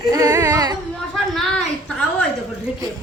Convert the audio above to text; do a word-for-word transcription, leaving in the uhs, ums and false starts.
হ্যাঁ। মশা নাই, তাও এই দেখো ঢেকে।